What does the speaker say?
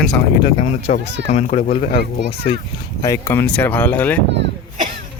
আমার ভিডিও কেমন হচ্ছে অবশ্যই কমেন্ট করে বলবে, আর অবশ্যই like comment share ভালো লাগলে।